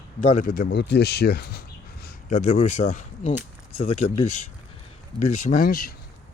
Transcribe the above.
Далі підемо. Тут є ще, я дивився, ну, це таке більш-менш.